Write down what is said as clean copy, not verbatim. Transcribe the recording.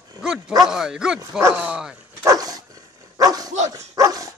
Good boy, good boy. Watch.